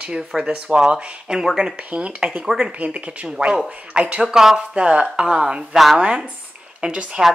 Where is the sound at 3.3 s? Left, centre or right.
Centre.